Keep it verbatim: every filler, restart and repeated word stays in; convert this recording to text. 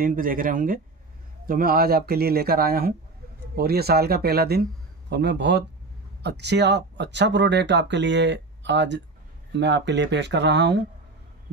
पे देख रहे होंगे, तो मैं आज आपके लिए लेकर आया हूँ। और ये साल का पहला दिन और मैं बहुत अच्छी आप अच्छा प्रोडक्ट आपके लिए आज मैं आपके लिए पेश कर रहा हूँ।